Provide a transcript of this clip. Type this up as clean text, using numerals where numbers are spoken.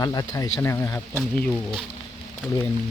รัฐชัย Channel นะครับ ตรงนี้อยู่ บริเวณ